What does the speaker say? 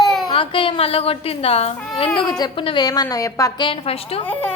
అక్కయ్య మళ్ళీ కొట్టిందా? ఎందుకు చెప్పు, నువ్వేమన్నావు చెప్పు అక్కయ్యని ఫస్ట్.